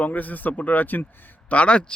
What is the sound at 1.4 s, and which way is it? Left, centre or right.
Speech, left.